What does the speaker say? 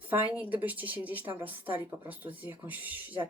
Fajnie, gdybyście się gdzieś tam rozstali po prostu z jakimś